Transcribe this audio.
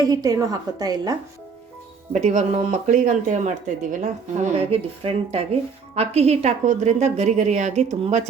ಹಿಟ್ಟೇನು ಹಾಕೋತಾ ಇಲ್ಲ. ಬಟ್ ಇವಾಗ ನಾವು ಮಕ್ಕಳಿಗಂತ ಮಾಡ್ತಾ ಇದ್ದೀವಲ್ಲ, ಹಾಗಾಗಿ ಡಿಫ್ರೆಂಟಾಗಿ ಅಕ್ಕಿ ಹಿಟ್ಟು ಹಾಕೋದ್ರಿಂದ ಗರಿ ಗರಿಯಾಗಿ ತುಂಬ.